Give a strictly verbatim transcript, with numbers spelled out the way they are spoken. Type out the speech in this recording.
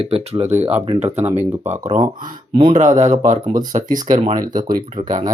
பெற்றுள்ளது அப்படின்றத நம்ம இங்கு பார்க்குறோம். மூன்றாவதாக பார்க்கும்போது சத்தீஸ்கர் மாநிலத்தை குறிப்பிட்டிருக்காங்க.